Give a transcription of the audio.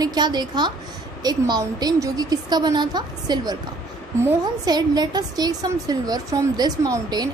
क्या देखा? एक माउंटेन जो कि किसका बना था? सिल्वर का। Mohan said, let us take some silver from this mountain.